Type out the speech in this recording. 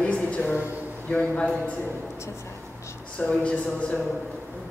Visitor, you're invited too. So it just also.